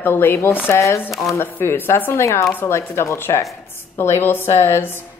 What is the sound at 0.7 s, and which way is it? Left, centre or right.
Speech, left.